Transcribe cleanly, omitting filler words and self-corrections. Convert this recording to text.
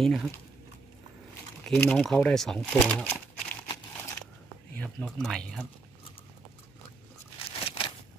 นี่นะครับ เมื่อกี้น้องเขาได้2ตัวแล้ว นี่ครับนกใหม่ครับ